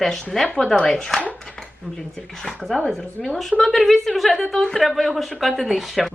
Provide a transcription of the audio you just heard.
Теж неподалечку. Блін, тільки що сказала і зрозуміла, що номер 8 вже не тут, треба його шукати нижче.